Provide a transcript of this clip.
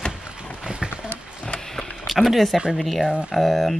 I'm gonna do a separate video.